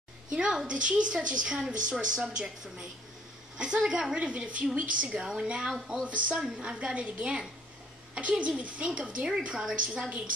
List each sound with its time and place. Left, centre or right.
0.3 s a woman's voice: centre